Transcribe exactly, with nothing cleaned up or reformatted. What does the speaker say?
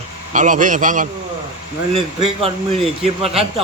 เอาลองเพลงให้ฟังก่อน มันนึกเพลงก่อนมือนี่คิดว่าท่านเจ้า